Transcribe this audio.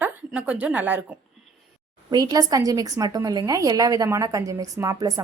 இன்னும் கொஞ்சம் நல்லாயிருக்கும். வெயிட்லாஸ் கஞ்சி மிக்ஸ் மட்டும் இல்லைங்க, எல்லா விதமான கஞ்சி மிக்ஸ், மாப்பிள்ளை.